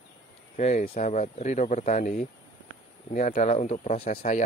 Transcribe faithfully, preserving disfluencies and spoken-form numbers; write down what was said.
Oke, sahabat Ridho Bertani, ini adalah untuk proses saya.